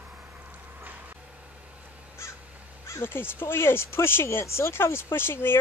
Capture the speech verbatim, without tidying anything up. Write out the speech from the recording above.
Look, he's, oh yeah, he's pushing it. So look how he's pushing the